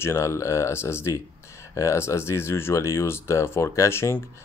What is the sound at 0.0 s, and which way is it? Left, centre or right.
Speech, left.